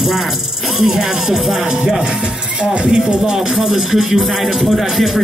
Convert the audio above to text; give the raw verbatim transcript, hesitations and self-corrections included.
Rhyme. We have survived, yeah. All people, all colors could unite and put our differences.